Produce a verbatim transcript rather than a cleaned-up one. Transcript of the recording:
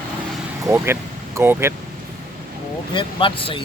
โกเพชรโกเพชร โอ้เพชรวัดศรี